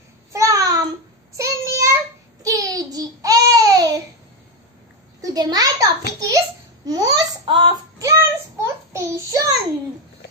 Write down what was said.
From Senior KGA. Today my topic is modes of transportation.